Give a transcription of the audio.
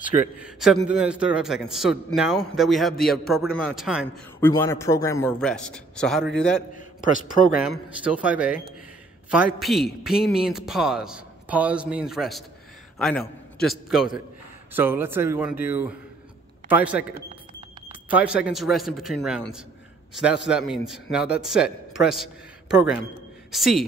Screw it. 7 minutes, 35 seconds. So now that we have the appropriate amount of time, we want to program more rest. So how do we do that? Press program, still 5A. 5P, P means pause. Pause means rest. I know, just go with it. So let's say we want to do 5 seconds of rest in between rounds. So that's what that means. Now that's set. Press program. C.